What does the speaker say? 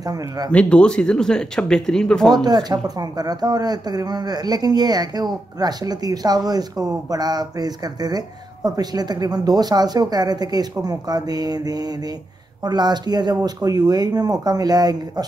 था मिल रहा। नहीं, 2 सीजन उसने अच्छा बेहतरीन परफॉर्म, बहुत अच्छा परफॉर्म कर रहा था। और तकरीबन, लेकिन ये है कि वो राशिद लतीफ़ साहब इसको बड़ा प्रेज करते थे और पिछले तकरीबन 2 साल से वो कह रहे थे कि इसको मौका दें दें दें। और लास्ट ईयर जब उसको यूएई में मौका मिला है।